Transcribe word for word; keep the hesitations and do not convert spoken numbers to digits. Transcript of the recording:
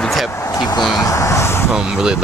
We kept keep going home really.